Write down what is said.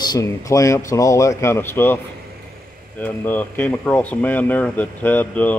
And clamps and all that kind of stuff, and came across a man there that had